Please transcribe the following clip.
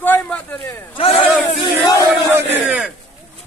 Koyma derin. Şerefsizi koyma derin.